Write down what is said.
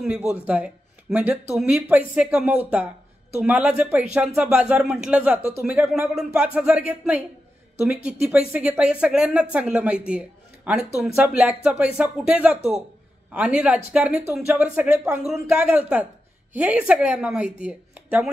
तुम्ही बोलताय म्हणजे तुम्ही पैसे कमवता, तुम्हाला जे पैशांचा बाजार म्हटलं जातं, तुम्ही काय कोणाकडून 5,000 घेत नाही, तुम्ही किती पैसे घेता हे सगळ्यांनाच चांगलं माहिती आहे. आणि तुमचा ब्लॅकचा पैसा कुठे जातो आणि राजकारणी तुमच्यावर सगळे पांघरून का घालतात हेही सगळ्यांना माहिती आहे. त्यामुळे.